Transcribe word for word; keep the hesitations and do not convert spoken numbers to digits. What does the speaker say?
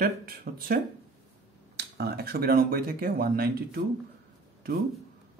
হচ্ছে একশো বিরানব্বই থেকে one ninety two two.